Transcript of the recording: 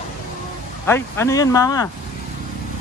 Ay, ano yan, mama?